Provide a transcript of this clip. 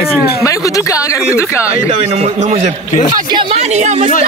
Bari kudukanga, bari kudukanga. By the way, n'umuje. Agemani ya.